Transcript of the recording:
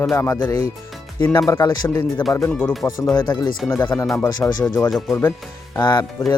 হলে আমাদের এই 3 নাম্বার কালেকশনটি নিতে পারবেন। গরু পছন্দ হয়ে থাকলে স্ক্রিনে দেখানো নাম্বার সরাসরি যোগাযোগ করবেন। প্রিয়।